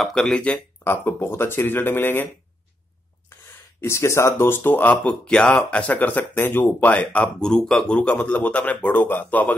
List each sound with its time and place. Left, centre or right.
0.0 s speech: centre
0.8 s speech: left
3.8 s speech: left
5.0 s speech: centre